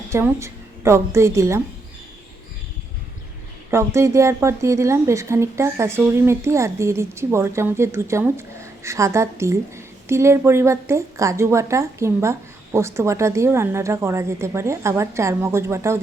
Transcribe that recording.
চামচ টক দই দিলাম। টক দই দেওয়ার পর দিয়ে দিলাম বেশ খানিকটা কাসৌরি মেথি, আর দিয়ে দিচ্ছি বড় চামচের 2 চামচ সাদা তিল। তিলের পরিবর্তে কাজু বাটা কিংবা পোস্ত বাটা দিয়েও রান্নাটা করা যেতে পারে, আবার চার মগজ বাটাও।